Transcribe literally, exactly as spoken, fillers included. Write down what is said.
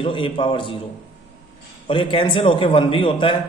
A power zero, और ये cancel होके वन भी होता है।